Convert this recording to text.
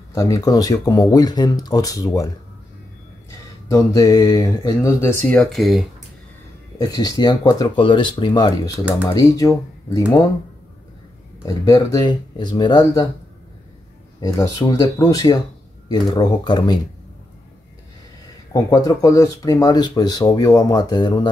También conocido como Wilhelm Ostwald, donde él nos decía que existían cuatro colores primarios: el amarillo limón, el verde esmeralda, el azul de Prusia y el rojo carmín. Con cuatro colores primarios, pues obvio vamos a tener una